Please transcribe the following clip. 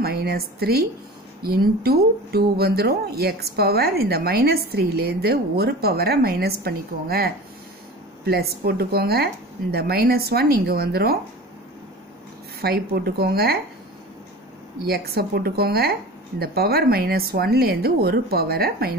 Minus 3 into 2 வந்துடும். X power இந்த minus 3லேருந்து ஒரு பவரை மைனஸ் பண்ணிக்கோங்க, ப்ளஸ் போட்டுக்கோங்க. இந்த மைனஸ் 1 இங்கே வந்துடும், 5 போட்டுக்கோங்க, எக்ஸை போட்டுக்கோங்க. இந்த பவர் மைனஸ் 1லேருந்து ஒரு பவரை மைனஸ்.